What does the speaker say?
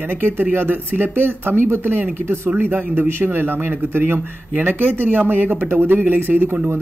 எனக்கே தெரியாது. சில பேர் சமீபத்தில் என்கிட்ட சொல்லி தான் இந்த விஷயங்கள் எல்லாமே எனக்கு தெரியும். எனக்கே தெரியாமல் ஏகப்பட்ட உதவிகளை செய்து கொண்டு வந்து.